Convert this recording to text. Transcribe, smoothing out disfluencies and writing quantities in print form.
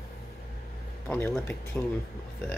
On the Olympic team of the